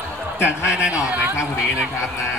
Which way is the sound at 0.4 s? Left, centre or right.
Centre.